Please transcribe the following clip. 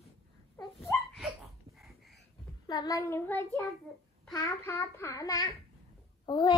妈妈，你会这样子爬爬爬吗？我会。